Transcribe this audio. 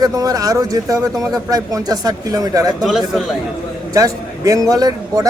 তোমার আরও যেতে হবে তোমাকে প্রায় 50-60 কিলোমিটার, একদম জাস্ট বেঙ্গলের বর্ডার।